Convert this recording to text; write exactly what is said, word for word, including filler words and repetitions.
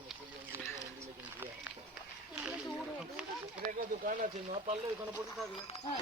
একটা দোকান আছে, না পারলে ওখানে বসে থাকবে।